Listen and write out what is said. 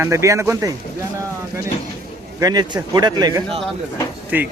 कांदा बियाणं कोणतं आहे? गणेशचं पुण्यातलं आहे का? ठीक.